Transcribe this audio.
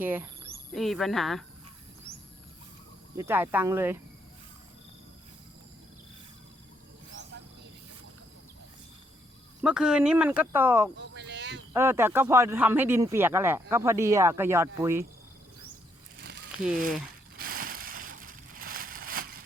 ไม่มีปัญหา เดี๋ยวจ่ายตังค์เลย เมื่อคืนนี้มันก็ตก เออ แต่ก็พอทำให้ดินเปียกอะแหละ ก็พอดีอะก็หยอดปุ๋ย โอเค